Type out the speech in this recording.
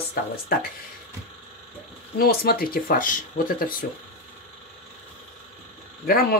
Осталось. Так, ну, смотрите, фарш. Вот это все. Граммов.